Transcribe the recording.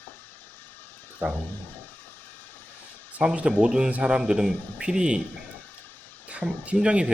그다음 사무실의 모든 사람들은 필이 팀장이.